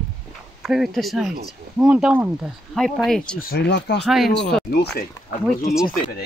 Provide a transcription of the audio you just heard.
Păi uite și aici. Unde, unde? Hai pe aici. Păi la castelul ăla. Nu feri. Ați văzut, nu feri.